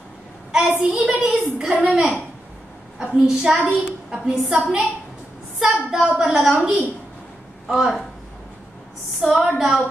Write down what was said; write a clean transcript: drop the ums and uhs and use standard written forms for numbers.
ऐसी ही बैठी इस घर में मैं अपनी शादी, अपने सपने सब दाव पर लगाऊंगी और 100 दाव।